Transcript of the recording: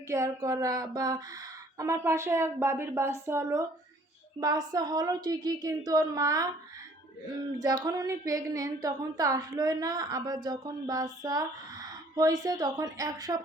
Care করা। বা আমার পাশে এক বাবির বাচ্চা হলো, বাচ্চা হলো ঠিকই, কিন্তু ওর মা যখন উনি প্রেগনেন্ট তখন তো আসলোই না। আবার যখন বাচ্চা হয়েছে তখন এক সপ্তাহ।